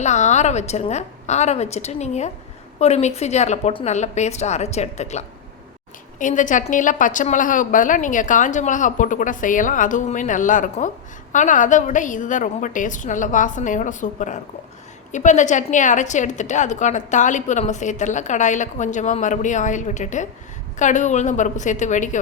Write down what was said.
நல்லா ஆற வச்சுருங்க. ஆற வச்சுட்டு நீங்கள் ஒரு மிக்ஸி ஜாரில் போட்டு நல்லா பேஸ்ட்டை அரைச்சி எடுத்துக்கலாம். இந்த சட்னியில் பச்சை மிளகா பதிலாக நீங்கள் காஞ்ச மிளகா போட்டு கூட செய்யலாம், அதுவுமே நல்லாயிருக்கும். ஆனால் அதை விட இதுதான் ரொம்ப டேஸ்ட், நல்ல வாசனையோடு சூப்பராக இருக்கும். இப்போ இந்த சட்னியை அரைச்சி எடுத்துகிட்டு அதுக்கான தாளிப்பு நம்ம சேர்த்துடலாம். கடாயில் கொஞ்சமாக மறுபடியும் ஆயில் விட்டுட்டு கடுகு உளுந்தம் பருப்பு சேர்த்து வெடிக்க.